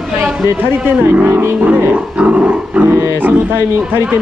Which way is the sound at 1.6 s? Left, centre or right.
Right.